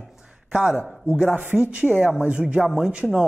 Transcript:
Cara, o grafite é, mas o diamante não.